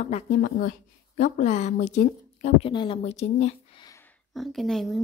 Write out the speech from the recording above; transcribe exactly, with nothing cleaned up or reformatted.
Đặt nha mọi người. Góc là mười chín, góc chỗ này là mười chín nha. Đó, cái này nguyên.